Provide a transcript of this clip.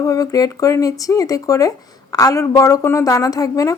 ভালোভাবে গ্রেট করে নিচ্ছি, এতে করে আলুর বড় কোনো দানা থাকবে না।